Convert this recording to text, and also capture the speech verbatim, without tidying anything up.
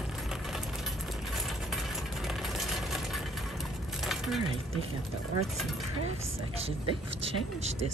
All right, they got the arts and crafts section. They've changed this.